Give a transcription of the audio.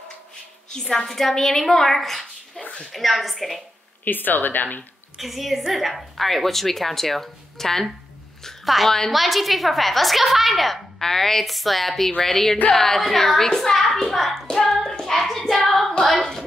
He's not the dummy anymore. No, I'm just kidding. He's still the dummy. Because he is the dummy. All right, what should we count to? 10? 5. 1. 1, 2, 3, 4, 5. Let's go find him. All right, Slappy, ready or not, here we go. Slappy hunt, gonna catch a dumb one.